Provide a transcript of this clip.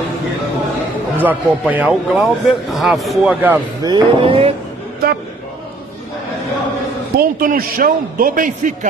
Vamos acompanhar o Glauber. Rafou a gaveta. Ponto no chão do Benfica.